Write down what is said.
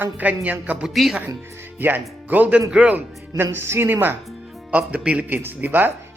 Ang kanyang kabutihan. Yan, Golden Girl ng Cinema of the Philippines, di ba?